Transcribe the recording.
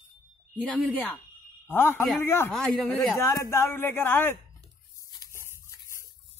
हीरा मिल गया। हाँ मिल गया। हाँ हीरा मिल गया। जा रे दारू लेकर आए।